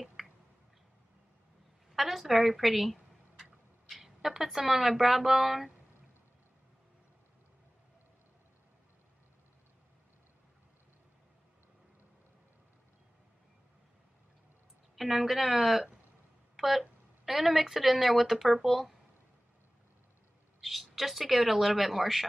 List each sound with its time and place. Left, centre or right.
0.2 s finger snapping: centre
1.9 s a sound: centre
3.8 s speech: centre
15.0 s speech: centre
16.5 s a sound: centre
17.2 s speech: centre
20.6 s speech: centre